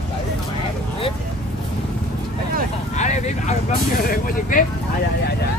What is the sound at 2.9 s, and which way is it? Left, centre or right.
Vehicle, left.